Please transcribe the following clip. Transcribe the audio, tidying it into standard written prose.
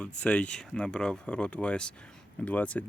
Цей набрав Rot-Weiss 20.